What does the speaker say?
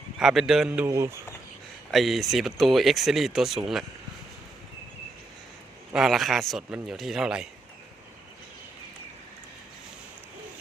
พาไปเดินดู ไอ้สี่ประตู X Series ตัวสูงอะ ว่าราคาสดมันอยู่ที่เท่าไหร่